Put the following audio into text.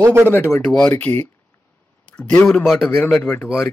లోబడినటువంటి వారికి, దేవుని మాట విననటువంటి వారికి.